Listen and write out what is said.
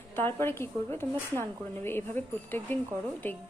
তারপরে কি করবে, তোমরা স্নান করে নেবে। এভাবে প্রত্যেক দিন করো, দেখবে।